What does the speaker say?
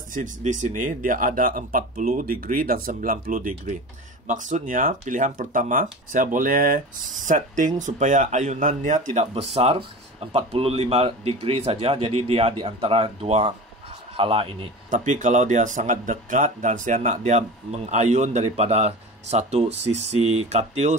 Di sini dia ada 40 degree dan 90 degree. Maksudnya pilihan pertama, saya boleh setting supaya ayunannya tidak besar, 45 degree saja, jadi dia di antara dua hala ini. Tapi kalau dia sangat dekat dan saya nak dia mengayun daripada satu sisi katil.